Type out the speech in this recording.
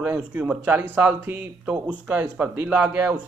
उसकी उम्र 40 साल थी, तो उसका इस पर दिल आ गया।